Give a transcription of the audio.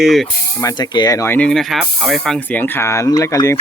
มันจะแก่หน่อยนึงนะครับ เอาไว้ฟังเสียงขันและก็เลี้ยง